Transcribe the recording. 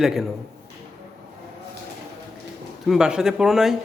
কেন? তুমি বাসাতে পড়ো নাই?